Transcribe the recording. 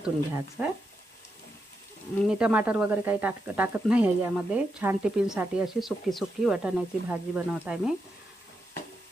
घ्यायचं आहे. मी टमाटर वगैरे काही टाकत नाही आहे यामध्ये. छान टिफिनसाठी अशी सुकी सुकी वाटाण्याची भाजी बनवत आहे मी.